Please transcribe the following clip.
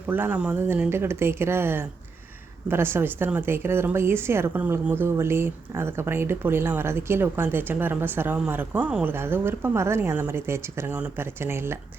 ஃபுல்லாக நம்ம வந்து இந்த நின்றுக்கிட்டு தேய்க்கிற ப்ரஷ்ஷை வச்சு தான் நம்ம தேய்க்கிறது. ரொம்ப ஈஸியாக இருக்கும் நம்மளுக்கு. முதுகு வலி, அதுக்கப்புறம் இடுப்பு வலிலாம் வராது. கீழே உட்காந்து தேய்ச்சோம்னா ரொம்ப சிரமமாக இருக்கும். உங்களுக்கு அது விருப்பமாக இருந்தால் நீங்கள் அந்த மாதிரி தேய்ச்சிக்கிறங்க, ஒன்றும் பிரச்சனை இல்லை.